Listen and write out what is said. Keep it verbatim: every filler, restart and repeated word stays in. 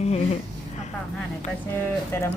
เอาข้าวห้าไหนไปชื่อแต่ละ